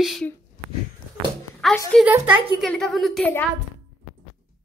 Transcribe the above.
Acho que ele deve estar aqui, que ele tava no telhado.